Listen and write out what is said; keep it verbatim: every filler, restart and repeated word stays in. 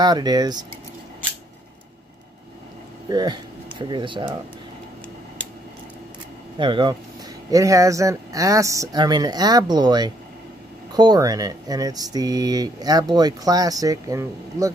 It is. Yeah, figure this out. There we go. It has an ass, I mean an Abloy core in it, and it's the Abloy Classic. And look.